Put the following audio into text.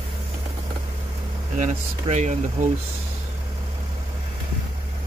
I'm gonna spray on the hose.